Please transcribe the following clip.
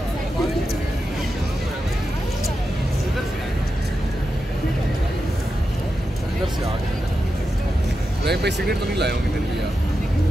उधर से आ गए। इब्राहिम भाई सिगरेट तो नहीं लाए होंगे मेरे लिए आप?